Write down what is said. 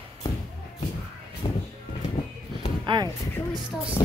Alright. Should we still?